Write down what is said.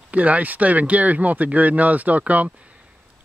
G'day, Stephen Gary from offthegridinoz.com.